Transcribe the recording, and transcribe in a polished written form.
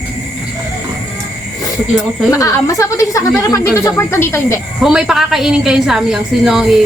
Puti ako sa'yo. Mas maputi siya sa akin, pero pag dito sa part na dito, hindi. Kung may pakakainin kayo sa amin, sino ang